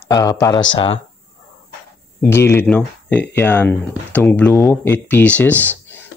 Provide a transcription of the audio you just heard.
Para sa gilid, no? Yan, itong blue, 8 pieces.